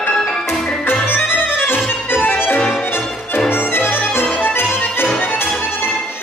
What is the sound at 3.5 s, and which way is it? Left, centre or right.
Music, left.